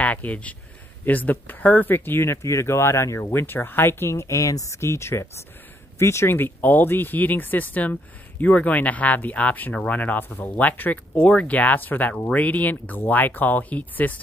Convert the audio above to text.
Package is the perfect unit for you to go out on your winter hiking and ski trips. Featuring the Alde heating system, you are going to have the option to run it off of electric or gas for that radiant glycol heat system.